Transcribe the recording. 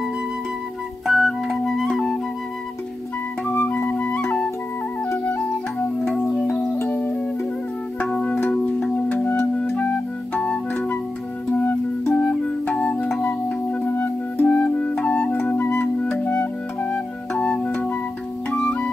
(no speech)